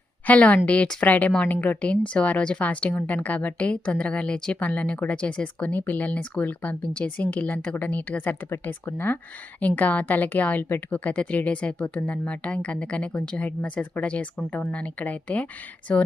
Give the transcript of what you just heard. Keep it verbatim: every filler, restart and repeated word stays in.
Hello అండి, it's Friday morning routine. So ఆ రోజు ఫాస్టింగ్ ఉంటాను కాబట్టి తొందరగా లేచి పనులన్నీ కూడా చేసేసుకొని పిల్లల్ని స్కూల్కి పంపించేసి ఇంక ఇల్లంతా కూడా నీట్గా సర్ది పెట్టేసుకున్నా. ఇంకా తలకి ఆయిల్ పెట్టుకోకైతే త్రీ డేస్ అయిపోతుందన్నమాట. ఇంక అందుకనే కొంచెం హెడ్ మసాజ్ కూడా చేసుకుంటూ ఉన్నాను ఇక్కడైతే. సో.